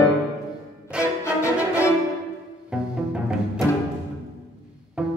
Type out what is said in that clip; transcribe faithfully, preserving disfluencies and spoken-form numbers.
(no speech)